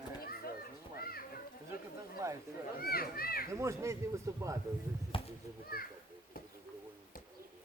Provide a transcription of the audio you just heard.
Нормально. Вже концерт маєш, все. Не можеш навіть не виступати вже всі концерти. Якщо ти довольний.